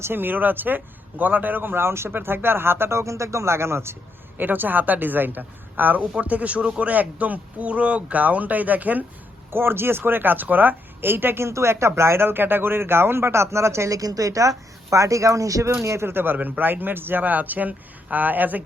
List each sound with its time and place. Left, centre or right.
0.0 s a woman's voice: right
4.4 s a woman's voice: right
9.5 s speech: right
11.4 s speech: right
12.2 s speech: right
15.8 s speech: right
16.1 s a woman's voice: right